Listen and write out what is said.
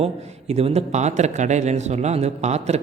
இது வந்து பாத்திர கடை இல்லைன்னு சொல்லலாம், அந்த பாத்திர.